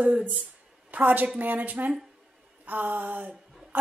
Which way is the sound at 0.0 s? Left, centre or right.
Right.